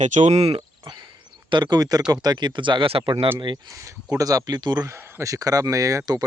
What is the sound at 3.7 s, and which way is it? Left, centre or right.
Speech, right.